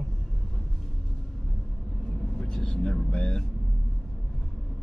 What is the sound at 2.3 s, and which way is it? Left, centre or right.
Speech, centre.